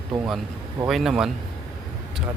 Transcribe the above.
Tungan. Okay naman. Tsaka